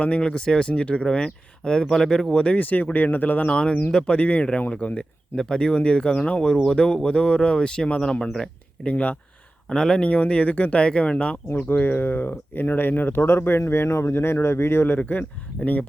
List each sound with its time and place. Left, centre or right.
0.0 s speech: left
2.6 s speech: left
3.5 s speech: left
4.2 s speech: left
4.9 s speech: left
9.6 s speech: centre
10.1 s speech: left
11.7 s speech: left
14.9 s speech: left